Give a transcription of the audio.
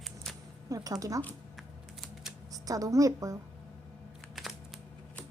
이렇게 여기나 진짜 너무 예뻐요.